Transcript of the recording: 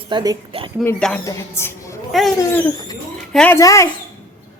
তা দেখ, এক মিনিট দাঁড় দেখাচ্ছি। হ্যাঁ যাই।